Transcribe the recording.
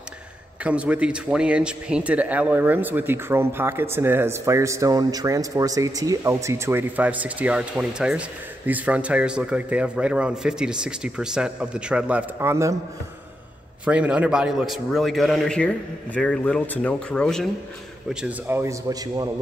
Comes with the 20-inch painted alloy rims with the chrome pockets, and it has Firestone Transforce AT LT285 60R20 tires. These front tires look like they have right around 50 to 60% of the tread left on them. Frame and underbody looks really good under here. Very little to no corrosion, which is always what you want to look